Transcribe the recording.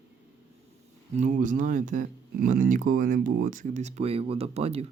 Ну, ви знаєте, в мене ніколи не було цих дисплеїв водопадів.